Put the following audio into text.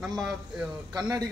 ನಮ್ಮ ಕನ್ನಡಿಗ.